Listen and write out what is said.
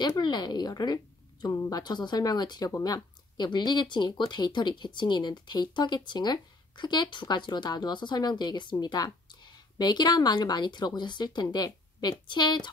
세부 layer를 좀 맞춰서 설명을 드려보면 물리계층이 있고 데이터 계층이 있는데 데이터 계층을 크게 두 가지로 나누어서 설명드리겠습니다. MAC이라는 말을 많이 들어보셨을 텐데 매체.